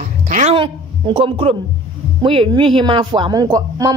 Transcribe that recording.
Kaa ho, monkɔ mo kurom. Moyɛ nwi hemafo a, monkɔ.